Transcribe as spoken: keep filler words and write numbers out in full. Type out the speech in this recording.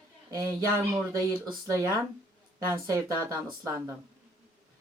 E, yağmur değil ıslayan, ben sevdadan ıslandım.